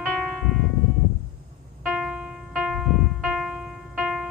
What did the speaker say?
(no speech)